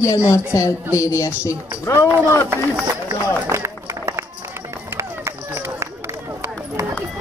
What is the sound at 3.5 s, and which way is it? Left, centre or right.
Run, right.